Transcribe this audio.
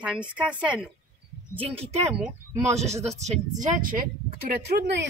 Skansenu. Dzięki temu możesz dostrzec rzeczy, które trudno jest.